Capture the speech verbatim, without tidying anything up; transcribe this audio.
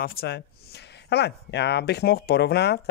Hele, já bych mohl porovnat.